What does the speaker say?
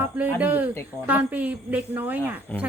อบเลยเด้อ แต่ก่อน ตอนปีเด็กน้อยอ่ะ